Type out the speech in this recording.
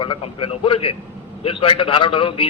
কমপ্লেনও করেছে, বেশ কয়েকটা ধারা টাধারাও।